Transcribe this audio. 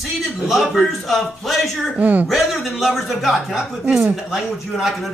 Lovers of pleasure rather than lovers of God. Can I put this in language you and I can understand?